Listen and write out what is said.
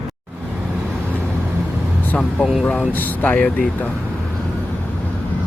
10 rounds tayo dito.